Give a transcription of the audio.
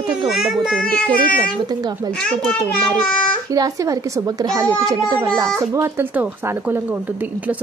అద్భుతంగా ఉండబోతోంది. కెరీర్ని అద్భుతంగా మలుచుకోబోతూ ఉన్నారు. ఈ రాశి వారికి శుభగ్రహాలు ఎక్కువ చెందడం వల్ల శుభవార్తలతో సానుకూలంగా ఉంటుంది. ఇంట్లో.